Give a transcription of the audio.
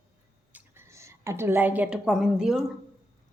একটা লাইক, একটা কমেন্ট দিও।